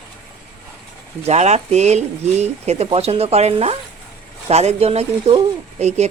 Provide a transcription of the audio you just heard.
যারা তেল ঘি খেতে পছন্দ করেন না, তাদের জন্য কিন্তু এই কেক।